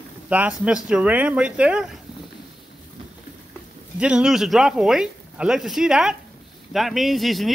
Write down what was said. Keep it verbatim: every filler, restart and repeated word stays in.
That's Mister Ram right there. Didn't lose a drop of weight. I like to see that. That means he's an